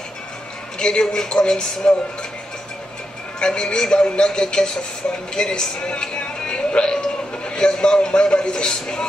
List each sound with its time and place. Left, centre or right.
0.7 s a man's voice: centre
3.3 s a man's voice: left